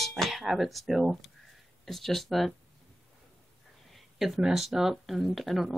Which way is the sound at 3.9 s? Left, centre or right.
Centre.